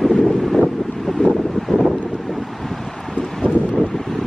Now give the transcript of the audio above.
(no speech)